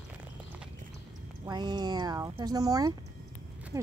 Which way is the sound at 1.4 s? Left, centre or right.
Centre.